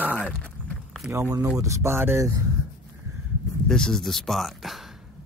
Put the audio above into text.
All right, y'all want to know what the spot is? This is the spot.